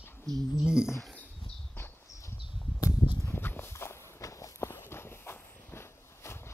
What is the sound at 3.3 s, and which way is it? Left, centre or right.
Walk, left.